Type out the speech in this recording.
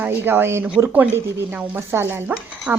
ಈಗ ಏನು ಹುರ್ಕೊಂಡಿದ್ದೀವಿ ನಾವು ಮಸಾಲ ಅಲ್ವಾ, ಆ.